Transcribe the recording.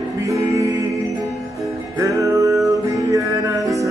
Be. There will be an answer.